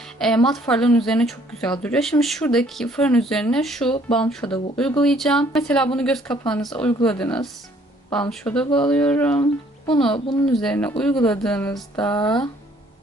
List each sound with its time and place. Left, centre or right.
0.2 s speech: centre
10.5 s speech: centre